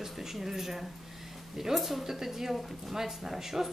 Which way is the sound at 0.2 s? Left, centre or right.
Centre.